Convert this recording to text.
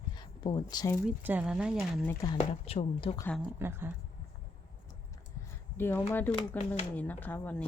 โปรดใช้วิจารณญาณในการรับชมทุกครั้งนะคะ เดี๋ยวมาดูกันเลยนะคะวันนี้